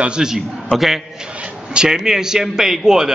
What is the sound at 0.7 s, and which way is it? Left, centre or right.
A man's voice, centre.